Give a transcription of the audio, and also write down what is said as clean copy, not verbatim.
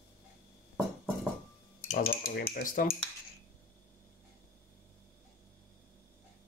Bazalkovým pestom.